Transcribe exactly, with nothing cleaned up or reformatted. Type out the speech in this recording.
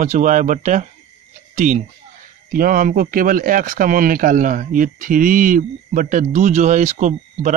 Y बटे तीन। यहाँ हमको केवल x का मान निकालना है। ये थ्री बटे दो जो है इसको।